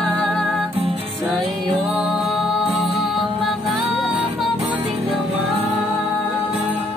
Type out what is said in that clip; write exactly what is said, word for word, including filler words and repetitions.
Sa iyong mga mabuting gawa.